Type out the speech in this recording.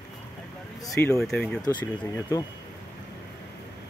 Siloé TV en YouTube, Siloé TV en YouTube.